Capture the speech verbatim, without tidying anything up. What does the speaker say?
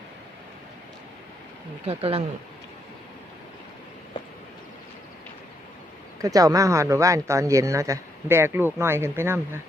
นี่ค่ะกำลัง เขาเจ้ามาหอดหมู่บ้านตอนเย็นเนาะจ้ะแบกลูกน้อยขึ้นไปนำค่ะ